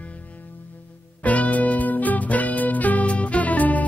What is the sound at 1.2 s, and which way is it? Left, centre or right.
Music, left.